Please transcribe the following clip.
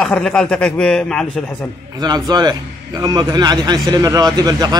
آخر لقاء التقيت مع الأستاذ حسن. حسن عبد الصالح، يا أمك إحنا عاد نستلم الرواتب التقى.